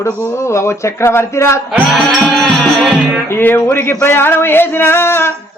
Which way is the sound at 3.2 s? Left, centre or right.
Left.